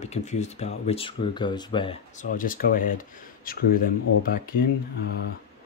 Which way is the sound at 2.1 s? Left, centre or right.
Left.